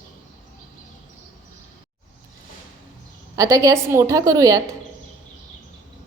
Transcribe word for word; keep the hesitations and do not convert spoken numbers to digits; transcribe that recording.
आता गॅस मोठा करूयात.